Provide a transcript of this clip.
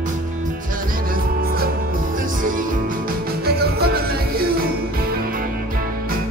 Turn into the sea, like a woman like you.